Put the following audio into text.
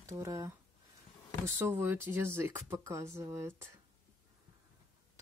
Которая высовывает язык, показывает.